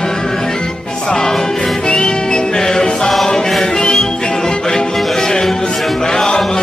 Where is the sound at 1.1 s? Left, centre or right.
Centre.